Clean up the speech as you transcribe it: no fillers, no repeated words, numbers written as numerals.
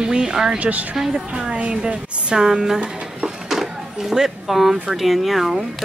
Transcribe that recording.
We are just trying to find some lip balm for Danielle.